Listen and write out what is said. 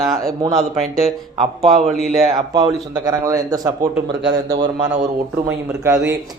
மூணாவது பாயிண்ட்டு, அப்பா வழி சொந்தக்காரங்களால் எந்த சப்போர்ட்டும் இருக்காது, எந்த வருமான ஒரு ஒற்றுமையும் இருக்காது.